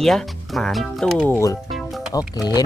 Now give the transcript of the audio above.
Ya, mantul. Oke.